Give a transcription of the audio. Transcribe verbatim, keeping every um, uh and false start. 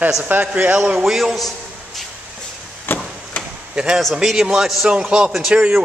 Has the factory alloy wheels. It has a medium light stone cloth interior.